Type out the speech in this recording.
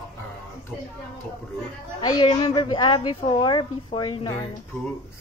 Top roof. Ah, you remember before, no? Then pool.